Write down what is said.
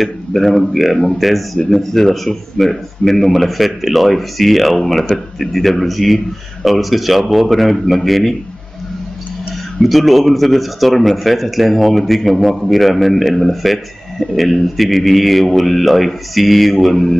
برنامج ممتاز ان انت تقدر تشوف منه ملفات ال IFC أو ملفات ال DWG أو ال SketchUp. هو برنامج مجاني. بتقول له open وتبدا تختار الملفات، هتلاقي ان هو مديك مجموعة كبيرة من الملفات، ال TPB وال IFC.